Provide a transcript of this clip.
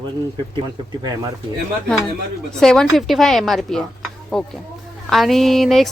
150, 155 MRP है. 755 MRP आहे. Okay, आणि नेक्स्ट?